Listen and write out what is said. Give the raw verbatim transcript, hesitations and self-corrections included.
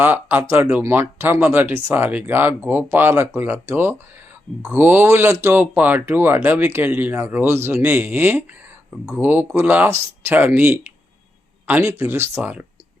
అతడు మొట్టమొదటిసారిగా గోపాలకులతో, గోవులతో పాటు అడవికెళ్ళిన రోజునే గోకులాష్టమి అని పిలుస్తారు.